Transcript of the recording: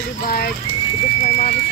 Boulevard because my mom is